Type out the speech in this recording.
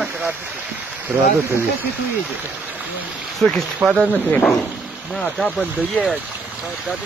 راده ته ځي. څوک استفاده نه ترې کوي؟ نه، دا بندوي. دا.